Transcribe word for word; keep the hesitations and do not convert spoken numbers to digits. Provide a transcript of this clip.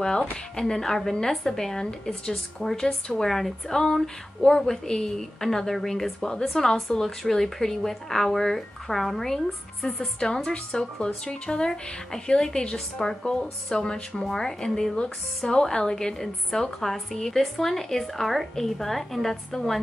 Well. And then our Vanessa band is just gorgeous to wear on its own or with a another ring as well. This one also looks really pretty with our crown rings. Since the stones are so close to each other, I feel like they just sparkle so much more and they look so elegant and so classy. This one is our Ava, and that's the one